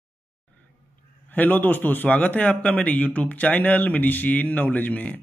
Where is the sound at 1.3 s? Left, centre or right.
Left.